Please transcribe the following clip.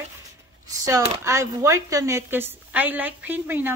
So I've worked on it because I like paint by